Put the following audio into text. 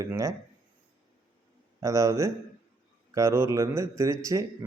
இருக்குங்க. அதாவது கரூர்லேருந்து திருச்சி.